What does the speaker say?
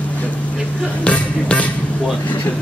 1, 2.